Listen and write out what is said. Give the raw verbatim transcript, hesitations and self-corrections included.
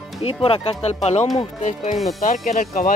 Y por acá está el palomo, ustedes pueden notar que era el caballo.